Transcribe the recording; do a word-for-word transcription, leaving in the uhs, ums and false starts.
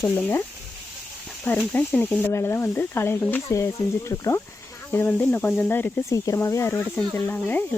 சொல்லுங்கள். பாருங்கள் ஃப்ரெண்ட்ஸ், இன்றைக்கி இந்த வேலை தான் வந்து காலையில் வந்து செ செஞ்சிட்ருக்குறோம். இது வந்து இன்னும் கொஞ்சம் தான் இருக்குது, சீக்கிரமாகவே அறுவடை செஞ்சிடலாங்க.